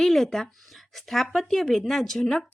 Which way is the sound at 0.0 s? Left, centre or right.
Centre.